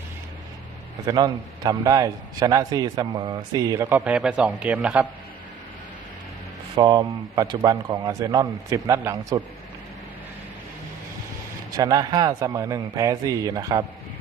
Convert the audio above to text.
อาร์เซนอลทำได้ชนะ 4 เสมอ 4 แล้วก็แพ้ไป 2 เกมนะครับ ฟอร์มปัจจุบันของอาร์เซนอล 10 นัดหลังสุด ชนะ 5 เสมอ 1 แพ้ 4 นะครับ